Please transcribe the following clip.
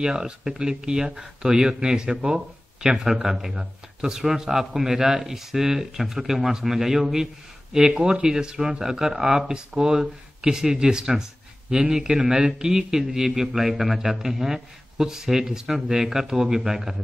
और इस पर क्लिक किया तो ये उतने हिस्से को चैम्फर कर देगा। तो स्टूडेंट्स आपको मेरा इस चैम्फर के कमांड समझ आई होगी। एक और चीज़ है स्टूडेंट्स, अगर आप इसको किसी डिस्टेंस यानी कि न्यूमेरिक की के ज़रिए भी अप्लाई करना चाहते हैं खुद से डिस्टेंस देकर, तो वो भी अप्लाई कर सकते हैं।